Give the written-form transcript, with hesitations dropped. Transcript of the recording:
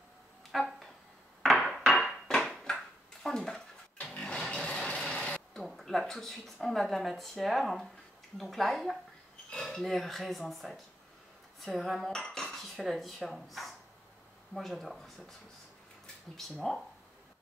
Hop. On y va. Donc là, tout de suite, on a de la matière. Donc l'ail, les raisins secs. C'est vraiment ce qui fait la différence. Moi, j'adore cette sauce. Les piments.